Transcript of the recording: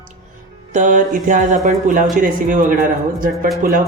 तर इथे आज आपण पुलावची रेसिपी बघणार आहोत. झटपट पुलाव.